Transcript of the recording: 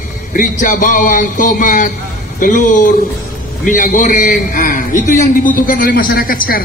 Rica, bawang, tomat, telur, minyak goreng. Nah, itu yang dibutuhkan oleh masyarakat sekarang.